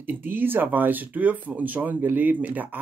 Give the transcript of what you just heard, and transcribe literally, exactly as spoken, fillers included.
In dieser Weise dürfen und sollen wir leben in der